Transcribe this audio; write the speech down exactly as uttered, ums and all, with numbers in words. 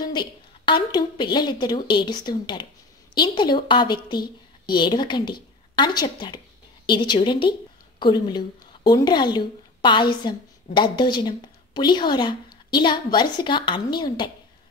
ఉంది అంటూ పిల్లలిద్దరూ ఏడుస్తూ ఉంటారు. ఇంతలో ఆ వ్యక్తి ఏడవకండి అని చెప్తాడు. ఇది చూడండి, కుడుములు, ఉండ్రాళ్ళు, పాయసం, దద్దోజనం, పులిహోర ఇలా వరుసగా అన్నీ ఉంటాయి.